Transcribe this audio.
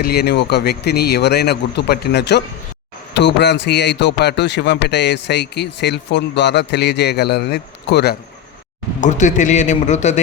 తెలియని ఒక వ్యక్తిని ఎవరైనా గుర్తుపట్టినచో తూప్రాన్ సిఐతో పాటు శివంపేట ఎస్ఐకి సెల్ ఫోన్ ద్వారా తెలియజేయగలరని కోరారు. గుర్తు తెలియని మృతదేహం.